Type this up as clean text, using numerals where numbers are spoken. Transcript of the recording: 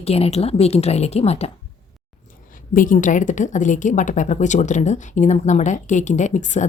ചെയ്യാനായിട്ടുള്ള ബേക്കിംഗ് ട്രേയിലേക്ക് മാറ്റാം. Baking tray എടുത്തിട്ട് അതിലേക്ക് ബട്ടർ പേപ്പറൊക്കെ വെച്ച് കൊടുത്തിട്ടുണ്ട്. ഇനി നമുക്ക് നമ്മുടെ കേക്കിന്റെ മിക്സ്.